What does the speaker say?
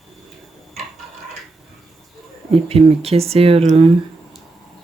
İpimi kesiyorum.